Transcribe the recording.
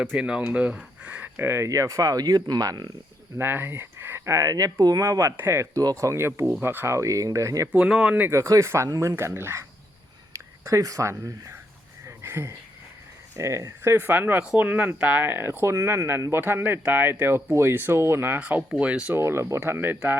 พี่น้องเด้อ อย่าฟ้าวยึดมั่นนะ ยายปู่มาวัดแทกตัวของยายปู่ผ้าขาวเองเด้อ ยายปู่นอนนี่ก็เคยฝันเหมือนกันนี่ล่ะ เคยฝัน เคยฝันว่าคนนั่นตาย คนนั่นนั่นบ่ทันได้ตาย แต่ว่าป่วยโซนะ เขาป่วยโซแล้วบ่ทันได้ตา